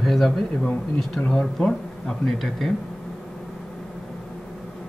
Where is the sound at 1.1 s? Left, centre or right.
Left; by 2.7 s centre.